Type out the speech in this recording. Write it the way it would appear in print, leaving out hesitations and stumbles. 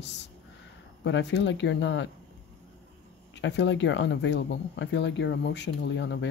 But I feel like you're not, I feel like you're unavailable. I feel like you're emotionally unavailable.